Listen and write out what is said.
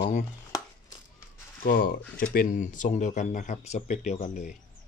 2ก็จะเป็นทรงเดียวกันนะครับ สเปคเดียวกันเลย